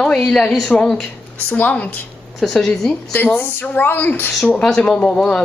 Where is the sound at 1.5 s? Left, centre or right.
Left.